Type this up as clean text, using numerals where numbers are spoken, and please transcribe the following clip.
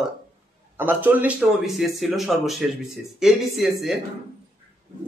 আমার 40তম বিসিএস ছিল সর্বশেষ বিসিএস। এই বিসিএস এ।